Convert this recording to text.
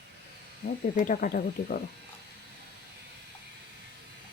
পেঁপেটা কাটাকুটি করো।